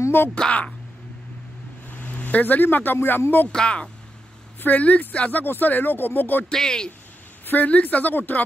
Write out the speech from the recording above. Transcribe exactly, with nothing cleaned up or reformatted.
Mboka ezali makambo ya mboka. Félix aza kosala eloko moko te. Félix aza.